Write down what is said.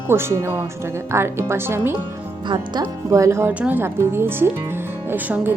কষিয়ে নেবো মাংসটাকে। আর এপাশে আমি ভাতটা বয়েল হওয়ার জন্য চাপিয়ে দিয়েছি। এর সঙ্গে।